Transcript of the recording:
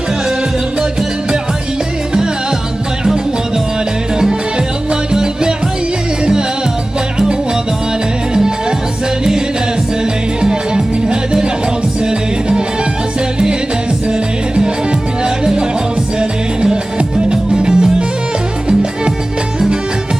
يلا قلبي عينا الله يعوض علينا، يلا قلبي عينا الله يعوض علينا. سلينا سلينا من هذا الحب سلينا، سلينا سلينا من هذا الحب سلينا.